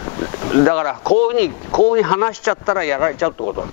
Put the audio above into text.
だからこういうふうに離しちゃったらやられちゃうってこと。